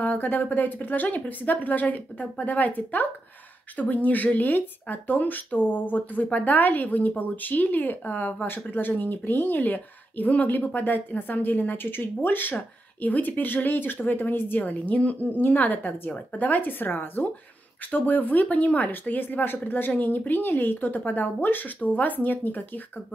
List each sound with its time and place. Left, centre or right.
0.0 s speech: left